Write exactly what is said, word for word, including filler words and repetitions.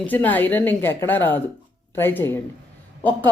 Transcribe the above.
మించిన ఐరన్ ఇంకెక్కడా రాదు. ట్రై చేయండి. ఒక్క.